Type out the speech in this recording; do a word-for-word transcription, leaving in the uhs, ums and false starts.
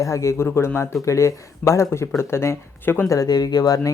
ಹಾಗೆ ಗುರುಗಳು ಮಾತು ಕೇಳಿ ಬಹಳ ಖುಷಿ ಪಡುತ್ತದೆ. ಶಕುಂತಲಾ ದೇವಿಗೆ ವಾರ್ನಿಂಗ್.